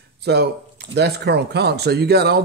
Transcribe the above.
So that's Colonel Conque. So you got all